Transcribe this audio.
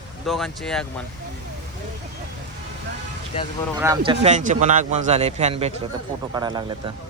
दोघांचे आगमन. त्याचबरोबर आमच्या फॅनचे पण आगमन झाले. फॅन भेटले तर फोटो काढायला लागले तर.